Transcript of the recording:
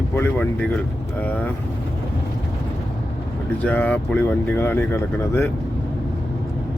പൊളി വണ്ടികൾ, അടിച്ചാ പൊളി വണ്ടികളാണ് ഈ കിടക്കുന്നത്.